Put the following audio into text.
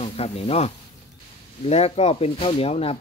องครับนี่เนาะ และก็เป็นข้าวเหนียวนา